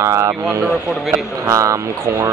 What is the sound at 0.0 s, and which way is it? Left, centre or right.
Speech, right.